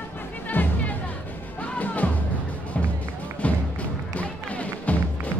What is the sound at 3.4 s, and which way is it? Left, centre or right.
Music, centre.